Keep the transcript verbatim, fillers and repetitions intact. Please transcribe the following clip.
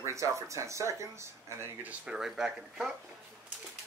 Rinse out for ten seconds, and then you can just spit it right back in the cup.